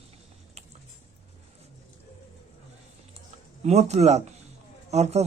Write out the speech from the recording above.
মুতলাক অর্থাৎ।